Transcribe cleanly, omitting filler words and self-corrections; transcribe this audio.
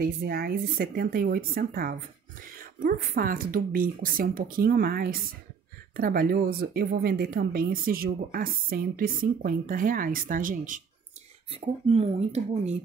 R$ 6,78. Por fato do bico ser um pouquinho mais trabalhoso, eu vou vender também esse jogo a R$ 150, tá, gente? Ficou muito bonito.